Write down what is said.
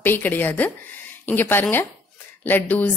கிடையாது. இங்க பாருங்க, லட்டூஸ்.